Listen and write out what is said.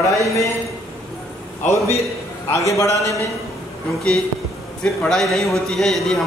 पढ़ाई में और भी आगे बढ़ाने में, क्योंकि सिर्फ पढ़ाई नहीं होती है, यदि हम।